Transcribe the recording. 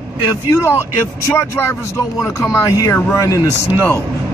If truck drivers don't want to come out here and run in the snow,